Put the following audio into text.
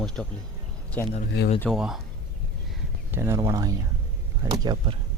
Most ઓફલી channel હવે જોવા ચેનલ બના અહીંયા આ જગ્યા પર.